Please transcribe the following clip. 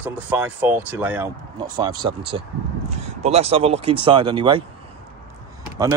On the 540 layout, not 570. But let's have a look inside anyway. I know.